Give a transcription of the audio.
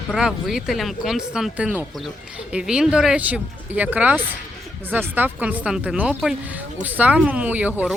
Правителем Константинополю. І він, до речі, якраз застав Константинополь у самому його